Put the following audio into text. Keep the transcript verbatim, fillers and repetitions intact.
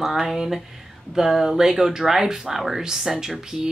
Line, the Lego dried flowers centerpiece.